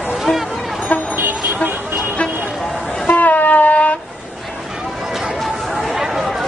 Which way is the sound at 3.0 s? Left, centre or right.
Left.